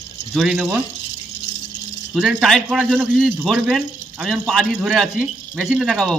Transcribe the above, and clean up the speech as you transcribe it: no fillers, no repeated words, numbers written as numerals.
জড়িয়ে নেবো। শুধু টাইট করার জন্য কিছু ধরবেন, আমি যখন পা দিয়ে ধরে আছি, মেশিনটা দেখাবো।